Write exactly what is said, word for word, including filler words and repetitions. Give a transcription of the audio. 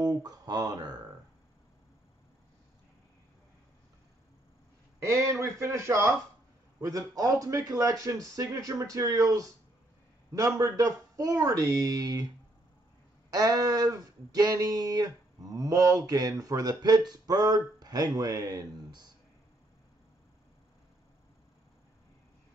O'Connor. And we finish off with an Ultimate Collection Signature Materials numbered to forty, Evgeny Malkin for the Pittsburgh Penguins.